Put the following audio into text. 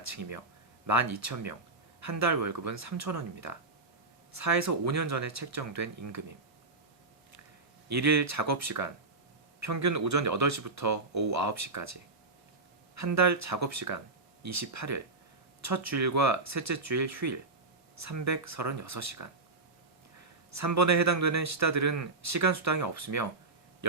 층이며 12,000명, 한 달 월급은 3,000원입니다. 4에서 5년 전에 책정된 임금임. 일일 작업시간 평균 오전 8시부터 오후 9시까지. 한 달 작업시간 28일, 첫 주일과 셋째 주일 휴일 336시간. 3번에 해당되는 시다들은 시간수당이 없으며.